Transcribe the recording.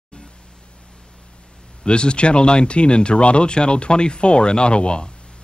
This is Channel 19 in Toronto, Channel 24 in Ottawa.